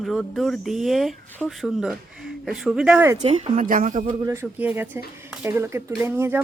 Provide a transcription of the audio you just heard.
রোদ্দুর দিয়ে খুব সুন্দর সুবিধা হয়েছে। আমার জামা কাপড়গুলো শুকিয়ে গেছে, এগুলোকে তুলে নিয়ে যাব।